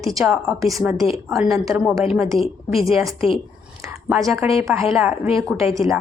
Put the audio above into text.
तिच्या ऑफिसमध्ये आणि नंतर मोबाईलमध्ये बिझी असते. माझ्याकडे पाहायला वेळ कुठे आहे तिला?